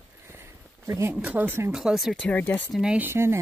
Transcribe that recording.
We're getting closer and closer to our destination.